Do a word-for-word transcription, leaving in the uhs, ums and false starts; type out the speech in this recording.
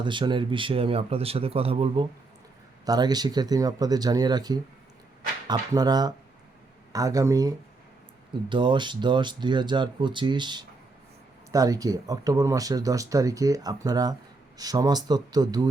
সাজেশনের বিষয়ে আমি আপনাদের সাথে কথা বলবো। তার আগে শিক্ষার্থী, আমি আপনাদের জানিয়ে রাখি, আপনারা আগামী দশ দশ দুই হাজার পঁচিশ তারিখে, অক্টোবর মাসের দশ তারিখে আপনারা সমাজতত্ত্ব দুই।